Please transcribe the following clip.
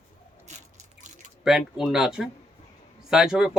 Pant ওড়না আছে। Size হবে।